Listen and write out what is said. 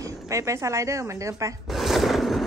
ไปสไลเดอร์เหมือนเดิมไป